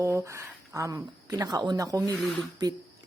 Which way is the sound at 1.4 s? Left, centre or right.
Right.